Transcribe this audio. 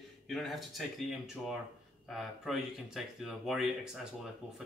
You don't have to take the M2R Pro, you can take the WarriorX as well. That will fit